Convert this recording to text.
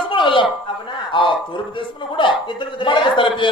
వెళ్ళాం. ఆ తూర్పు దేశంలో కూడా మనకు సరిపోయే.